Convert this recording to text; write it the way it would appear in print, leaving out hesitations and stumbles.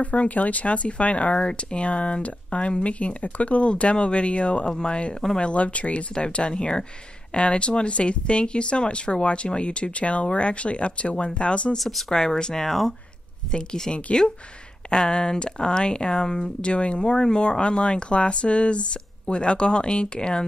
From Kelly Chassey Fine Art, and I'm making a quick little demo video of one of my love trees that I've done here. And I just want to say thank you so much for watching my YouTube channel. We're actually up to 1,000 subscribers now. Thank you, thank you. And I am doing more and more online classes with alcohol ink and